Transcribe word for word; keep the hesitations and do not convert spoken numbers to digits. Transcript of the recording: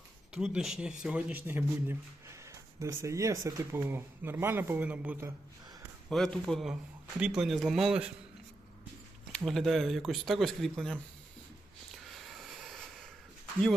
Труднощі сьогоднішніх буднів. Де все є, все типу нормально повинно бути. Але тупо кріплення зламалось. Виглядає якось так ось кріплення. І